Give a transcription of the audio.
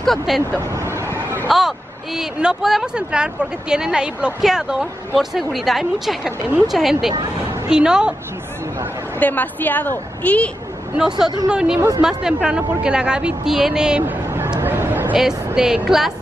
Contento. Oh, y no podemos entrar porque tienen ahí bloqueado por seguridad. Hay mucha gente, mucha gente. Y no demasiado. Y nosotros no vinimos más temprano porque la Gaby tiene clase.